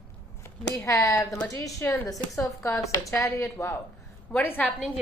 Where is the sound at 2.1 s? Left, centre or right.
Left.